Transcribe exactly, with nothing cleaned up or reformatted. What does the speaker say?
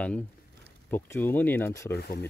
복주머니 난초를 봅니다.